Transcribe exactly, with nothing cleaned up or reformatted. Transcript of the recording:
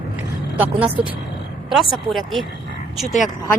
Так, у нас тут траса поряд, і чути, як ганяють.